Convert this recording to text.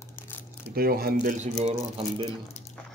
Ito yung handle siguro, handle.